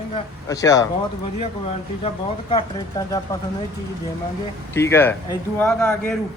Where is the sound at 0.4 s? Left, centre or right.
Centre.